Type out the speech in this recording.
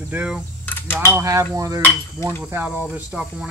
To do. You know, I don't have one of those ones without all this stuff on